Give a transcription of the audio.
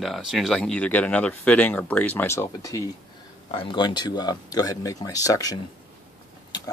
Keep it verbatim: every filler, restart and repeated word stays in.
Uh, as soon as I can either get another fitting or braze myself a T, I'm going to uh, go ahead and make my suction.